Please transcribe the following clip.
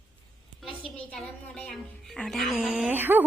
และคลิปนี้จะเริ่มนวดได้ยัง เอาได้แล้ว